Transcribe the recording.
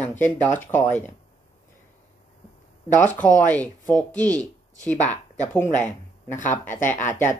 อย่างเช่น Dogecoin เนี่ย Dogecoin Floki Shiba จะพุ่งแรงนะครับ แต่อาจจะ